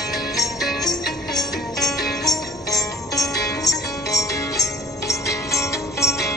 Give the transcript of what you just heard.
(no speech)